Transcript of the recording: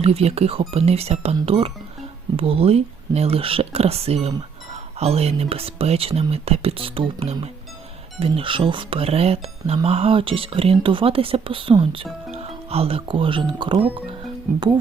В яких опинився Пандор, були не лише красивими, але й небезпечними та підступними. Він йшов вперед, намагаючись орієнтуватися по сонцю, але кожен крок був